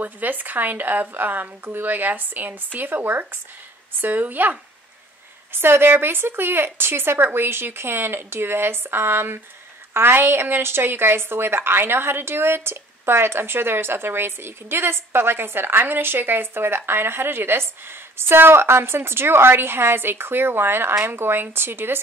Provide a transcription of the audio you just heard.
With this kind of glue, I guess, and see if it works. So yeah. So there are basically two separate ways you can do this. I am going to show you guys the way that I know how to do it, but I'm sure there's other ways that you can do this, but like I said, I'm going to show you guys the way that I know how to do this. So since Drew already has a clear one, I'm going to do this.